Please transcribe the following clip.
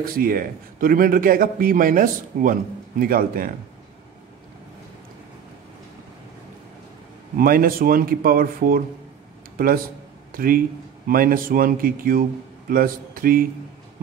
X ये है, तो रिमाइंडर क्या आएगा, p minus 1 निकालते हैं। -1 की power 4 plus 3 -1 की क्यूब प्लस 3।